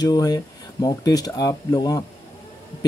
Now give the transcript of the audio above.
जो है mock test आप लोगों।